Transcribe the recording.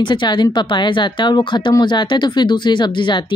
से 4 दिन पपाया जाता है और वो ख़त्म हो जाता है तो फिर दूसरी सब्ज़ी जाती है।